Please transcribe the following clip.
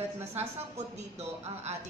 At nasasangkot dito ang ating